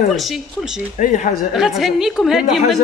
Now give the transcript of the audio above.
كلشي كلشي. اي حاجة، أي حاجة. غتهنيكم هذه.